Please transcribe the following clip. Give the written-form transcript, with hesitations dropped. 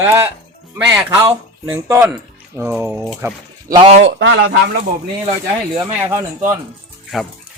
แม่เขาหนึ่งต้น โอ้ครับ ถ้าเราทำระบบนี้เราจะให้เหลือแม่เขาหนึ่งต้น ครับ